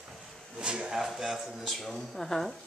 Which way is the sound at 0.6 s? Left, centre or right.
Centre.